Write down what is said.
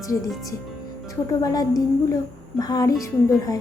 দিচ্ছে। ছোটোবেলার দিনগুলো ভারী সুন্দর হয়।